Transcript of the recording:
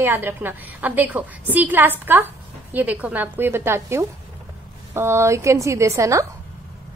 याद रखना। अब देखो सी क्लास्प का, ये देखो मैं आपको ये बताती हूँ, you can see this है ना।